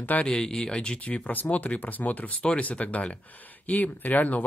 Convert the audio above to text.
И IGTV просмотры, и просмотры в сторис и так далее. И реально у